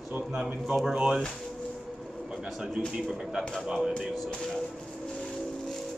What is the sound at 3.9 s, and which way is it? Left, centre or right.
Speech, centre.